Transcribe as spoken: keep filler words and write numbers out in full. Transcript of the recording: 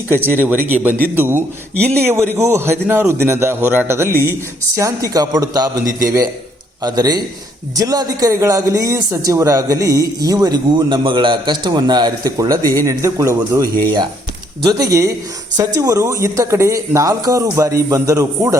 ಕಚೇರಿವರೆಗೆ ಬಂದಿದ್ದು, ಇಲ್ಲಿಯವರೆಗೂ ಹದಿನಾರು ದಿನದ ಹೋರಾಟದಲ್ಲಿ ಶಾಂತಿ ಕಾಪಾಡುತ್ತಾ ಬಂದಿದ್ದೇವೆ. ಆದರೆ ಜಿಲ್ಲಾಧಿಕಾರಿಗಳಾಗಲಿ, ಸಚಿವರಾಗಲಿ ಈವರೆಗೂ ನಮ್ಮಗಳ ಕಷ್ಟವನ್ನು ಅರಿತುಕೊಳ್ಳದೆ ನಡೆದುಕೊಳ್ಳುವುದು ಹೇಯ. ಜೊತೆಗೆ ಸಚಿವರು ಇತ್ತ ಕಡೆ ನಾಲ್ಕಾರು ಬಾರಿ ಬಂದರೂ ಕೂಡ.